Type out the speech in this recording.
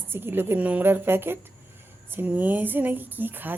কি লোকের নোংরার প্যাকেট সে নিয়ে এসে নাকি কী খাচ্ছে।